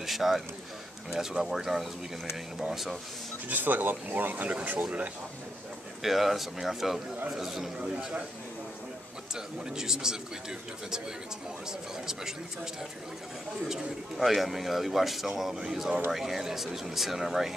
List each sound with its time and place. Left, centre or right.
0.0 s a sound: centre
1.1 s speech: centre
3.4 s speech: right
4.8 s speech: right
6.0 s speech: centre
9.3 s speech: centre
12.1 s speech: centre
13.7 s speech: centre